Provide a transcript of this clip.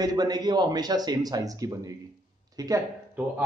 बनेगी वो हमेशा सेम साइज की बनेगी, ठीक है। तो।